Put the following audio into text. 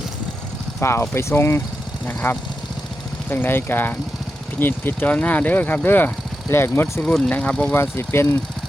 ฝ่าเอาไปส่งนะครับ จังใดก็ พินิจพิจารณาเด้อครับเด้อแลกหมดสุรุ่นนะครับบ่ว่าสิเป็น